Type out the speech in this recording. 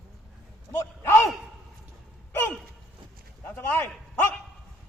ทั้งหมดยาว ตรง ตามสบายพัก